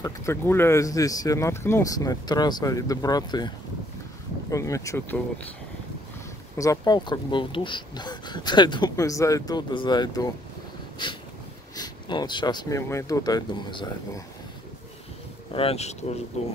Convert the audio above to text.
Как-то гуляя здесь, я наткнулся на этот розарий доброты. Он мне что-то вот запал как бы в душу. Дай, думаю, зайду, да зайду. Ну вот сейчас мимо иду, дай, думаю, зайду. Раньше тоже думал.